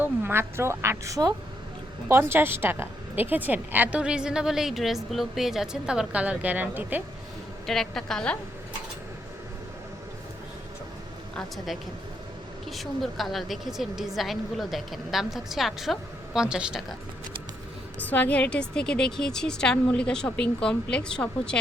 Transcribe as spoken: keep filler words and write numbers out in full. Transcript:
মাত্র আটশো পঞ্চাশ টাকা। দেখেছেন, এত রিজনেবল এই ড্রেসগুলো পেয়ে যাচ্ছেন, তো আবার কালার গ্যারান্টিতে। এটার একটা কালার, আচ্ছা দেখেন কি সুন্দর কালার, দেখেছেন ডিজাইনগুলো দেখেন। দাম থাকছে আটশো পঞ্চাশ টাকা। সোয়াগ হেরিটেজ থেকে দেখিয়েছি, eastern Mallika shopping complex, shop হচ্ছে।